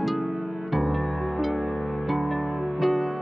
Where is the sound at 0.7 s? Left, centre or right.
Centre.